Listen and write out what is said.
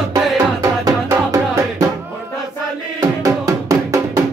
اتے آندا جاندا پیا اے، ہن دس علی نوں۔